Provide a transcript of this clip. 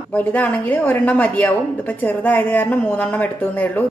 വലുതാണെങ്കിൽ ഒരെണ്ണം മതിയാവും. ഇതിപ്പോൾ ചെറുതായത് കാരണം മൂന്നെണ്ണം എടുത്തു എന്നേ ഉള്ളൂ.